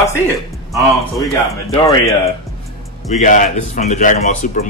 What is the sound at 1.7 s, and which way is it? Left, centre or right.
A man's voice, centre.